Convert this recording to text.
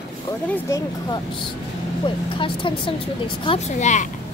Look at these dang cups. Wait, cost 10 cents for these cups or that?